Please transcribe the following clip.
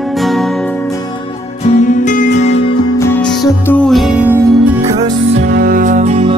Sa tuwing kasama.